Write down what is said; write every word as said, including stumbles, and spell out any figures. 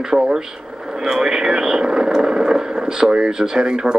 Controllers. No issues. The Soyuz is heading toward